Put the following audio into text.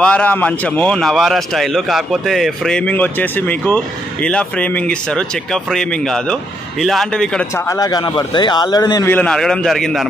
నవారా మంచము, నవారా స్టైల్. కాకపోతే ఫ్రేమింగ్ వచ్చేసి మీకు ఇలా ఫ్రేమింగ్ ఇస్తారు, చెక్క ఫ్రేమింగ్ కాదు. ఇలాంటివి ఇక్కడ చాలా కనబడతాయి. ఆల్రెడీ నేను వీళ్ళని అడగడం జరిగింది.